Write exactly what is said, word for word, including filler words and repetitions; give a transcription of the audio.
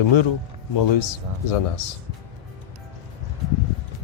Миру, молись за нас.